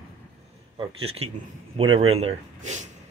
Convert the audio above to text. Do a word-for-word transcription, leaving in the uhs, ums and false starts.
Or just keep whatever in there.